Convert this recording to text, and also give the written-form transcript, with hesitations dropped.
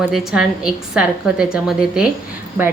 मध्ये छान एकसारखं त्याच्यामध्ये ते.